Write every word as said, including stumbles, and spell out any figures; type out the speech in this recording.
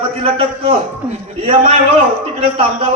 पती लटकतो. M I हो, तिकडे थांबजा.